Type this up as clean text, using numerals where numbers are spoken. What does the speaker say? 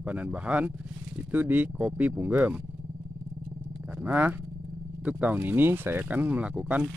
Panen bahan itu di Kopi Punggem. Karena untuk tahun ini saya akan melakukan